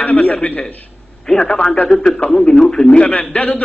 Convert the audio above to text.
ما ثبتهاش. هنا طبعا ده ضد القانون بمليون في المية. تمام، ده ضد.